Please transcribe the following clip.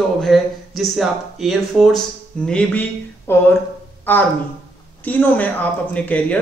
Job है जिससे आप air force, navy और आर्मी तीनों में आप अपने कैरियर।